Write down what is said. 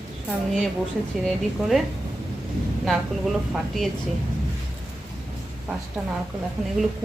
সব নিয়ে বসেছি রেডি করে, নারকেলগুলো ফাটিয়েছি, 5টা নারকেল। এখন এগুলো।